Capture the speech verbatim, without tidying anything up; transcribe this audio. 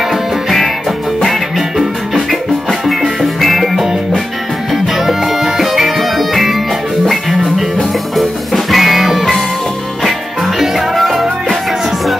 あなたの優しさ。